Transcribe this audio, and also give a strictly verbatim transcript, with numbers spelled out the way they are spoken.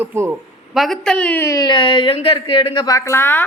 வகுப்பு. வகுத்தல் எங்கே இருக்குது? எடுங்க பார்க்கலாம்.